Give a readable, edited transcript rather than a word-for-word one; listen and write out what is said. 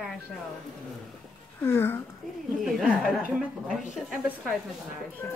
Daar zo. Ja. Beschuitje met muisjes. En beschuit met muisjes.